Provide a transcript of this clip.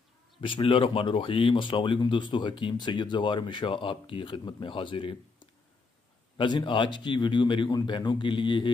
बिस्मिल्लाहिर्रहमानिर्रहीम। अस्सलाम वालेकुम दोस्तों, हकीम सैयद ज़वार मिशा आपकी खिदमत में हाजिर है। नाज़रीन, आज की वीडियो मेरी उन बहनों के लिए है।